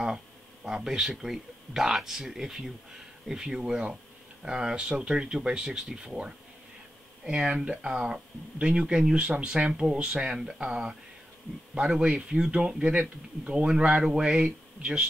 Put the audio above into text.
Basically dots, if you will. So 32 by 64. And then you can use some samples. And by the way, if you don't get it going right away, just